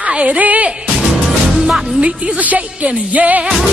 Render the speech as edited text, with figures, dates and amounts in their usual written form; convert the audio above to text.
My knees are shaking, yeah.